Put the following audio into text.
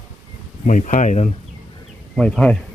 ไม้พายนั่น ไม้พาย